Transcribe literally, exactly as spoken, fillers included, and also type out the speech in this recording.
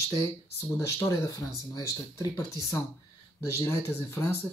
Isto é, segundo a história da França, não é? Esta tripartição das direitas em França.